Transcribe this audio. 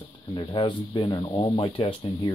And it hasn't been in all my testing here.